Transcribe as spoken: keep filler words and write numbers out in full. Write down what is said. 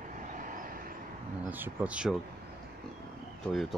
出発しようというと。